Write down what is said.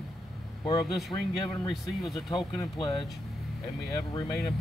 Whereof this ring given and received as a token and pledge, and may ever remain in